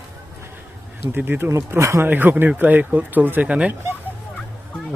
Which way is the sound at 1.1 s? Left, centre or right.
Right.